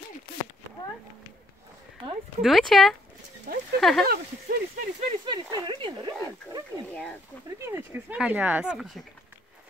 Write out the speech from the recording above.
Доча? Смотри, смотри, смотри, смотри, смотри, Рубина, Рубина, Рубиночка, смотри, Коляску. Бабочек.